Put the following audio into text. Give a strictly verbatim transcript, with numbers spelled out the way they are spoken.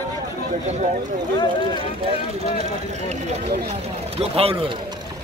जो फाउल हो।